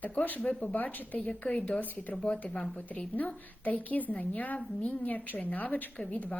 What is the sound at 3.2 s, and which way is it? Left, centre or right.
A woman's voice, left.